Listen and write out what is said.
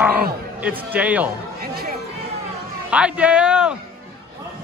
Oh, it's Dale. And Chip. Hi, Dale.